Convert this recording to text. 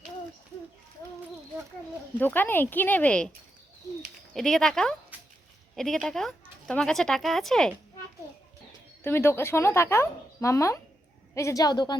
দোকানে কি নেবে? এদিকে তাকাও, এদিকে তাকাও। তোমার কাছে টাকা আছে? তুমি শোনো, তাকাও মাম্মাম, এই যে যাও দোকান।